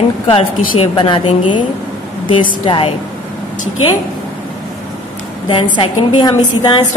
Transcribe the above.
Curve की shape बना देंगे this type, ठीक है। Then second भी हम इसी तरह।